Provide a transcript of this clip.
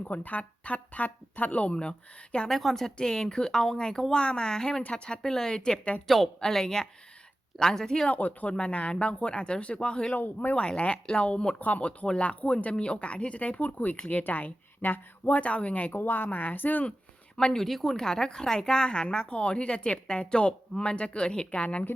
คนธาตุลมเนาะอยากได้ความชัดเจนคือเอาไงก็ว่ามาให้มันชัดๆไปเลย เจ็บแต่จบอะไรเงี้ย หลังจากที่เราอดทนมานาน บางคนอาจจะรู้สึกว่าเฮ้ยเราไม่ไหวแล้ว เราหมดความอดทนละ คุณจะมีโอกาสที่จะได้พูดคุยเคลียร์ใจนะว่าจะเอายังไงก็ว่ามา ซึ่งมันอยู่ที่คุณค่ะ ถ้าใครกล้าหาญมากพอที่จะเจ็บแต่จบ มันจะเกิดเหตุการณ์นั้นขึ้น